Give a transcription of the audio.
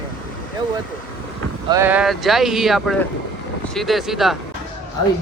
એવું હતું. હવે જઈ આપણે સીધે સીધા આવી.